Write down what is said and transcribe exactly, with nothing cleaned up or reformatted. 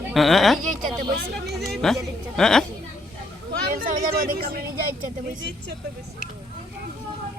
হ্যাঁ হ্যাঁ। নিজে ইচ্ছাতে বসি। হ্যাঁ হ্যাঁ হ্যাঁ। ম্যাম স্যার যাবো দেখে আমরা নিজে ইচ্ছাতে বসি।